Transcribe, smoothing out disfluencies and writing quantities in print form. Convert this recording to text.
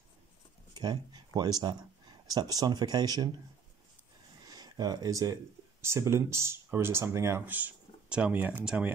Okay, what is that? Is that personification? Is it sibilance, or is it something else? Tell me it and tell me